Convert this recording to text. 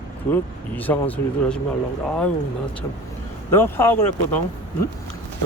그 이상한 소리들 하지 말라고 그래. 아유, 나 참. 내가 화학을 했거든. 응?